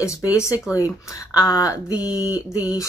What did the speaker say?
Is basically the